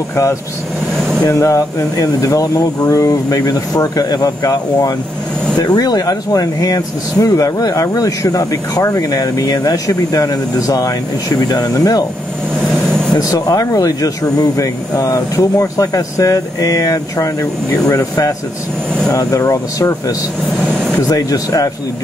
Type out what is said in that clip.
cusps in the developmental groove, maybe in the furca if I've got one, that really I just want to enhance and smooth. I really should not be carving anatomy in. That should be done in the design and should be done in the mill. And so I'm really just removing tool marks, like I said, and trying to get rid of facets that are on the surface, because they just absolutely